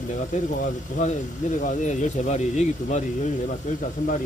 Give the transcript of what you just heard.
내가 데리고 가서 부산에 내려가서 13마리, 여기 2마리, 14마리, 15마리.